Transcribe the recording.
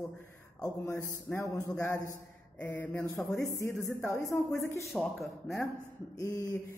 Algumas, né, alguns lugares menos favorecidos e tal. Isso é uma coisa que choca, né? E